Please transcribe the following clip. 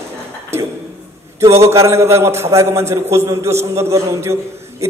त्यो भएको कारणले गर्दा उहाँ थाहा पाएको मान्छेहरू खोज्नुहुन्थ्यो, सङ्गत गर्नुहुन्थ्यो।